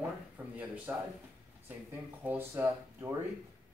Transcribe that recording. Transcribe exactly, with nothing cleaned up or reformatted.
From the other side, same thing, Kosa Dori.